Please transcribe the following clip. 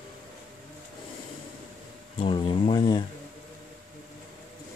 Ноль внимания.